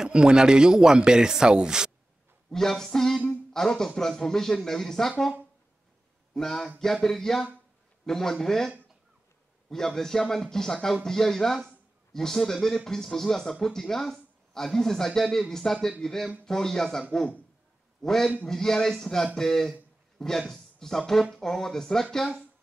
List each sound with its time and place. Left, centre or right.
0.0 s speech: right
2.5 s a man's voice: centre
6.3 s a man's voice: centre
18.0 s a man's voice: centre